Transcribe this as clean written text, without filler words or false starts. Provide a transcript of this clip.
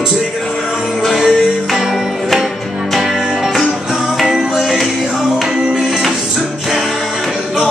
Taking a long way home. The long way home is some kind of